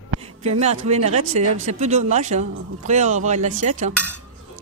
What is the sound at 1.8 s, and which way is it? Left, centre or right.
Speech, centre.